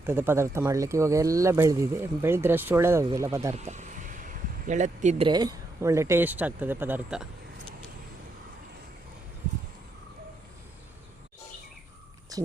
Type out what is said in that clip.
ಪದಾರ್ಥ ಮಾಡಲಿಕ್ಕೆ. ಇವಾಗ ಎಲ್ಲ ಬೆಳೆದಿದೆ, ಬೆಳೆದ್ರೆ ಅಷ್ಟು ಒಳ್ಳೆಯದಾಗೋದಿಲ್ಲ ಪದಾರ್ಥ. ಎಳತ್ತಿದ್ರೆ ಒಳ್ಳೆ ಟೇಸ್ಟ್ ಆಗ್ತದೆ ಪದಾರ್ಥ.